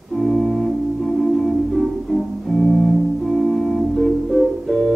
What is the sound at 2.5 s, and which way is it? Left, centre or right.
Music, centre.